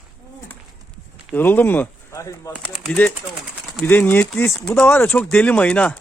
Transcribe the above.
Yoruldun mu? Bir de niyetliyiz. Bu da var ya çok deli mayın ha.